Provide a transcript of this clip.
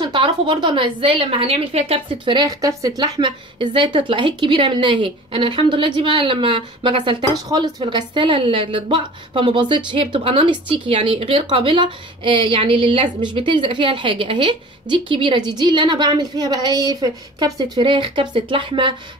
تعرفوا برضه أنا إزاي لما هنعمل فيها كبسة فراخ، كبسة لحمه، إزاي تطلع. اهي الكبيرة منها اهي. أنا الحمد لله دي بقى لما ما غسلتهاش خالص في الغسالة الاطباق فما باظتش، هي بتبقى non sticky يعني غير قابله يعني للزق، مش بتلزق فيها الحاجة. اهي دي الكبيرة دي اللي أنا بعمل فيها بقى إيه، في كبسة فراخ، كبسة لحمه.